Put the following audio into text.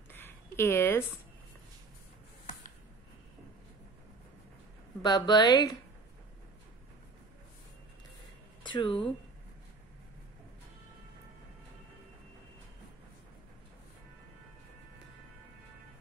Is bubbled through.